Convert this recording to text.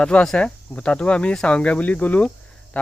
ভোটাটো আছে, ভোটাটো আমি চাওঁগৈ বুলি গ'লোঁ।